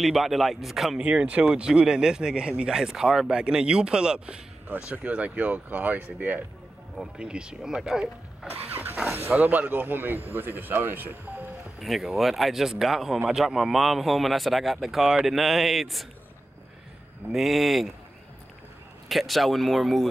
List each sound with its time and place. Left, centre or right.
0.0 s speech: centre
1.0 s speech: right
7.0 s speech: centre
8.5 s vehicle: right
9.3 s speech: right
11.8 s speech: centre
17.3 s speech: centre
19.0 s speech: centre